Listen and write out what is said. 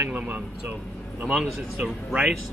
Lemang. So lemang is it's the rice.